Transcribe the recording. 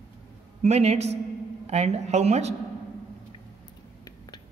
Minutes and how much?